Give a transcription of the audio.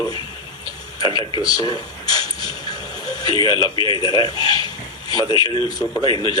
Conductors ಈಗ ಲಭ್ಯ ಇದ್ದಾರೆ ಮತ್ತು ಶೆಡ್ಯೂಲ್ಸು ಕೂಡ ಇನ್ನೂ.